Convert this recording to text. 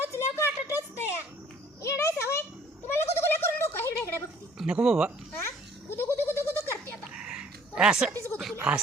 टोचल्या काटा टोचतंय. येडायचा वय तुम्हाला? गुदगुल्या करून डोका इकडे इकडे बघते. नको बाबा. हा, गुदू गुदू गुदू गुदू करते आता. असं. करतेच गुदगुल्या.